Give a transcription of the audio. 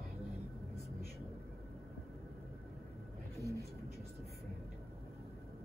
Ally in this mission. I don't want to be just a friend.